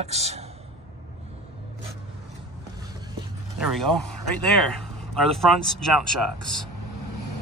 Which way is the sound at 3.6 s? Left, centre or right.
Centre.